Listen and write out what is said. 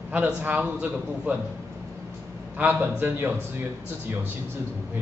它的插入这个部分，它本身也有资源，自己有心智图可以。